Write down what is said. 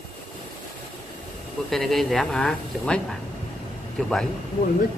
Mua cây này cây rẻ mà, triệu mấy mà, 1,7 triệu. Mua được.